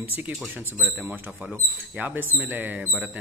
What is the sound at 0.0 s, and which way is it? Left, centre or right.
Speech, right.